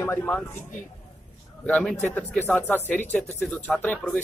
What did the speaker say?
हमारी मांग थी कि ग्रामीण क्षेत्र के साथ साथ शहरी क्षेत्र से जो छात्राएं प्रवेश।